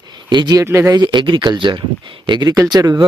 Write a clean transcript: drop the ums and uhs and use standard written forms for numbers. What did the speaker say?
એજી એટલે થાય છે એગ્રીકલ્ચર. એગ્રીકલ્ચર વિભાગ.